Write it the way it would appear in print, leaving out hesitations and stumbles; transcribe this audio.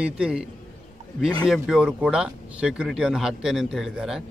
ರೀತಿ BBMP ಅವರು ಕೂಡ ಸೆಕ್ಯೂರಿಟಿಯನ್ನು ಹಾಕ್ತೇನೆ ಅಂತ ಹೇಳಿದ್ದಾರೆ.